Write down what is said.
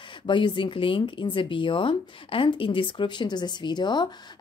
by using link in the bio and in description to this video.